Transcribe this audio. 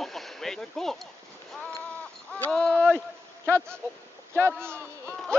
ゴー。よーい、キャッチキャッチ。